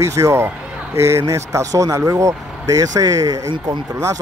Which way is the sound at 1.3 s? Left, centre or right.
Right.